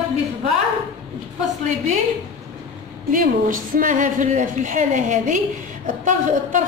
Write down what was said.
اللي فضال تفصلي به les manches. تسماها في الحالة هذه الطرف.